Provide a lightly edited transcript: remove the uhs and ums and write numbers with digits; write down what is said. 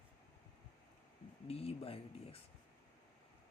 D by dx.